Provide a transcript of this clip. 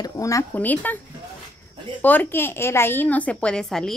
Una cunita, porque él ahí no se puede salir.